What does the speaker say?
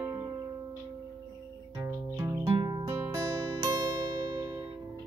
(no speech)